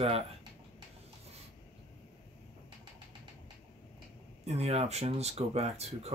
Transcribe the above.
That in the options, go back to